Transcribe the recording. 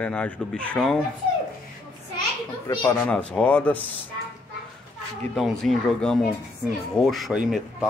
Carenagem do bichão. Estamos preparando as rodas. Guidãozinho, jogamos um roxo aí, metal.